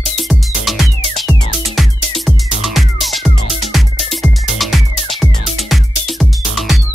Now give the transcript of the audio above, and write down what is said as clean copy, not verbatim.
(no speech)